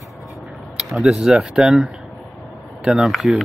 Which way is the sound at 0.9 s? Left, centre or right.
Centre.